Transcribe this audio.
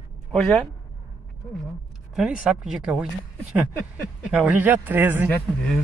Rogério? Você nem sabe que dia que é hoje, né? Hoje é dia 13. Dia 13.